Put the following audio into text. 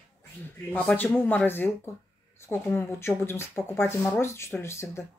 А почему в морозилку? Сколько мы что, будем покупать и морозить, что ли, всегда?